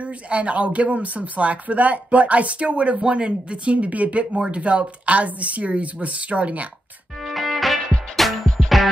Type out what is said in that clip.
And I'll give them some slack for that, but I still would have wanted the team to be a bit more developed as the series was starting out.